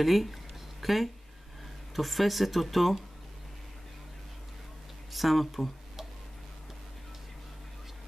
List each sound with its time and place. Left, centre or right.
0.0 s a sound: centre
2.0 s speech: centre
5.1 s speech: centre